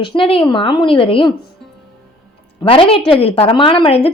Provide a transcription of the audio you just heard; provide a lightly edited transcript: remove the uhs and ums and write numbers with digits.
கிருஷ்ணரையும் மாமுனிவரையும் வரவேற்றதில் பரமானமடைந்து.